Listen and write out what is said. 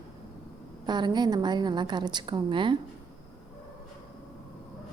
பாருங்கள், இந்த மாதிரி நல்லா கரைச்சிக்கோங்க.